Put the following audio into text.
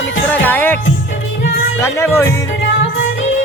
मित्र गायक प्रणय भोईर.